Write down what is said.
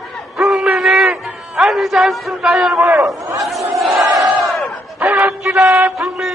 국민이 아니지 않습니까, 여러분? 태극기가 국민.